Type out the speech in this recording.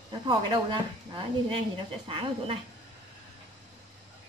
Nó thò cái đầu ra. Đó, như thế này thì nó sẽ sáng ở chỗ này.